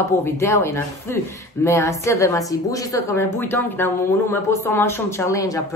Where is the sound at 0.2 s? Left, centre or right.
Centre.